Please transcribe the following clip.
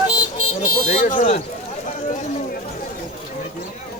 দেখে।